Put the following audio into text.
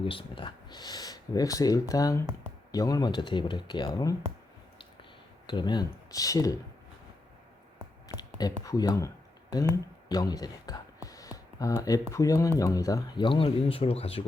보겠습니다. X에 일단 0을 먼저 대입을 할게요. 그러면 7 F0은 0이 되니까 F0은 0이다. 0을 인수로 가지고.